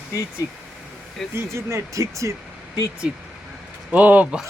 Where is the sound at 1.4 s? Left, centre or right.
Right.